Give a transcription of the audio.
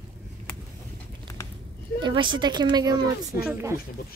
Ja właśnie takie mega mocne. Puść, bo.